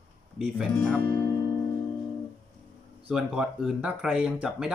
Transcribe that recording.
B flat นะครับ ส่วนคอร์ดอื่นถ้าใครยังจับไม่ได้